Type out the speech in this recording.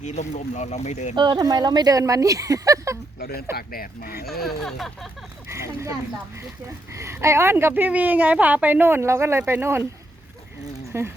กี้ล่มๆเราไม่เดิน เออทำไมเราไม่เดินมานี่ เราเดินตากแดดมา เออ ไอออนกับพี่วีไงพาไปโน่น เราก็เลยไปโน่น อืม